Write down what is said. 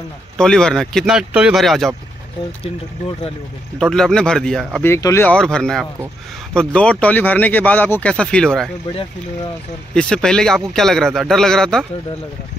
Trolley भरना। कितना trolley भरे आज आप? सर दो ट्रॉली हो गई। ट्रॉली आपने भर दिया, अभी एक ट्रॉली और भरना है आपको। तो दो ट्रॉली भरने के बाद आपको कैसा फील हो रहा है? सर बढ़िया फील हो रहा है सर। इससे पहले आपको क्या लग रहा था, डर लग रहा था? सर डर लग रहा था।